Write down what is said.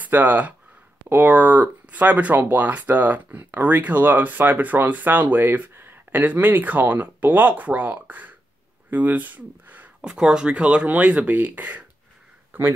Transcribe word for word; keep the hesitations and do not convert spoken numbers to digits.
Blaster, or Cybertron Blaster, a recolor of Cybertron's Soundwave, and his Minicon, Block Rock, who is, of course, recolored from Laserbeak. Coming